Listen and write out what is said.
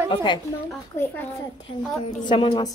Okay. Wait, at 10:30. Someone wants.